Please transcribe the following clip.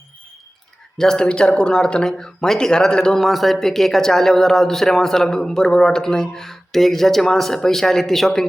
जास्त विचार करून अर्थ नाही. माहिती, घरातल्या दोन माणसापैकी एकाच्या आल्यावर जरा दुसऱ्या माणसाला बरोबर वाटत नाही. ते एक ज्याचे माणसं पैसे आले ते शॉपिंग.